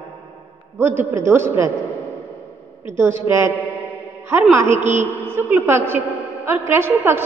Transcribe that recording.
बुध प्रदोष व्रत। प्रदोष व्रत हर माह की शुक्ल पक्ष और कृष्ण पक्ष।